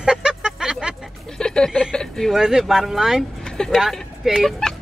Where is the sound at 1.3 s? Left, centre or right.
Centre.